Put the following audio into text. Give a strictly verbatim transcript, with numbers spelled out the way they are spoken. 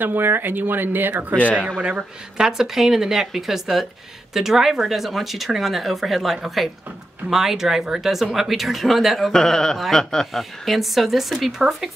Somewhere and you want to knit or crochet Yeah. or whatever, that's a pain in the neck because the, the driver doesn't want you turning on that overhead light. Okay, my driver doesn't want me turning on that overhead light. And so this would be perfect.